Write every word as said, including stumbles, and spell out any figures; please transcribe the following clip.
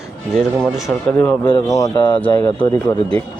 যে এরকম একটা সরকারিভাবে এরকম একটা জায়গা তৈরি করে দিক।